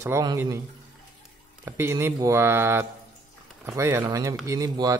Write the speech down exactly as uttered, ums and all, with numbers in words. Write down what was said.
Selong gini. Tapi ini buat apa ya namanya? Ini buat